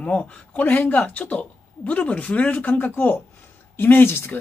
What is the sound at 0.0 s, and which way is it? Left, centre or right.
Speech, centre.